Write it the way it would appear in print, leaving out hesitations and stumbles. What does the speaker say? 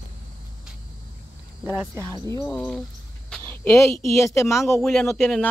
Gracias a Dios. Ey, y este mango, William, no tiene nada.